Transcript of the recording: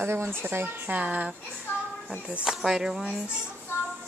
Other ones that I have are the spider ones.